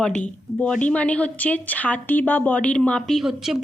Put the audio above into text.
Body মানে হচ্ছে ছাতি বা বডির মাপই হচ্ছে।